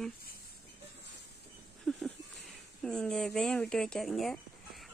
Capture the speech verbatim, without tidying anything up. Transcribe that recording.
நீங்கள் எதையும் விட்டு வைக்காதீங்க.